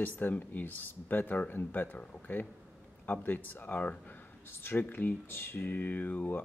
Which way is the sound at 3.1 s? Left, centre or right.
Left.